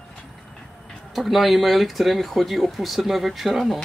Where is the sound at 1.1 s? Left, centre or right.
Centre.